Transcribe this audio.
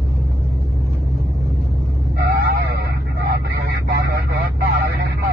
Ah, abriu o espaço, acho que eu vou parar nesse.